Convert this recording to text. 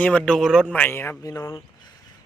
นี่มาดูรถใหม่ครับพี่น้อง